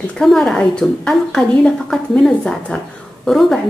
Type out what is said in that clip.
كما رأيتم القليل فقط من الزعتر، ربع.